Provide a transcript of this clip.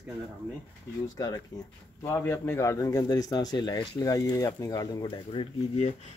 के अंदर हमने यूज़ कर रखी हैं। तो आप भी अपने गार्डन के अंदर इस तरह से लाइट्स लगाइए, अपने गार्डन को डेकोरेट कीजिए।